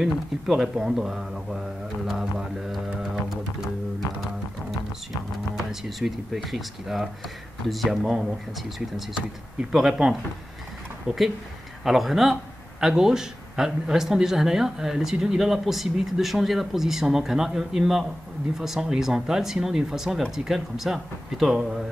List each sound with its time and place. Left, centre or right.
0.0 s speech: centre
5.7 s speech: centre
7.9 s speech: centre
9.1 s speech: centre